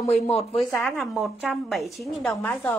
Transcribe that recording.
11 với giá là 179.000 đồng mã R.